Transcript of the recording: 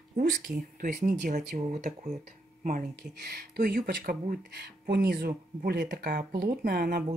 узкий, то есть не делать его вот такой вот маленький, то юбочка будет по низу более такая плотная, она будет.